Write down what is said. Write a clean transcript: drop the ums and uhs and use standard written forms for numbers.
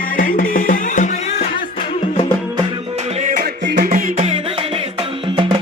గ్యారంటీల అభయహస్తం, వరమూలే వచ్చింది పేదల నేస్తం.